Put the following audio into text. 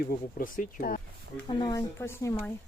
Попросити його. А ну, Ань, поснімай.